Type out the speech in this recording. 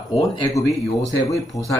온 애굽이 요셉의 보살.